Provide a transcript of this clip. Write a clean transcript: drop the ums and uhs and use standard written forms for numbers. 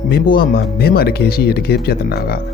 မင်းဘဝမှာမင်းမှာတကယ်ရှိတဲ့တကယ်ပြဿနာက။